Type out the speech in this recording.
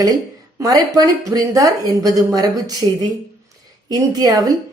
மறைப்பணி புரிந்தார் என்பது மரபு செய்தி. இந்தியாவில்.